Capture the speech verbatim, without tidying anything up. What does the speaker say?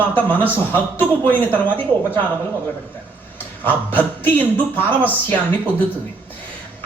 మనసు హత్తుకుపోయిన తర్వాత ఇక ఉపచారములు మొదలు పెడతారు. ఆ భక్తి ఎందు పారవస్యాన్ని పొందుతుంది.